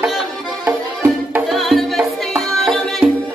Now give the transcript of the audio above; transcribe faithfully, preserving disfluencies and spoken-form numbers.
Darbe.